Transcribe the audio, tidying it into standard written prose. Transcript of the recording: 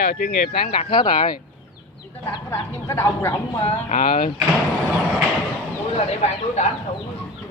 Chuyên nghiệp đang đặt hết rồi. Thì nó đặt nhưng mà cái đầu rộng mà. Ờ. Tôi là địa bàn tôi đã.